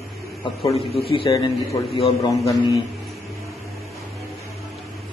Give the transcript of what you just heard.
अब थोड़ी सी दूसरी साइड इनकी थोड़ी सी और ब्राउन करनी है।